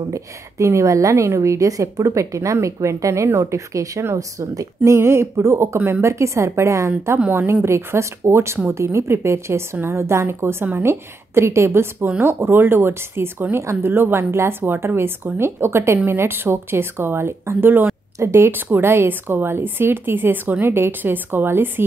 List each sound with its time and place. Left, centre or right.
0.1 s a woman's voice: right
7.2 s speech: right
14.6 s speech: right